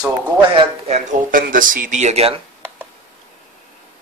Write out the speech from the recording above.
So go ahead and open the CD again.